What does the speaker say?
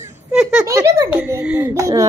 Baby को दे देते हैं।